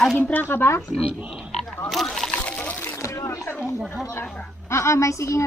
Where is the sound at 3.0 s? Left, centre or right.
Left.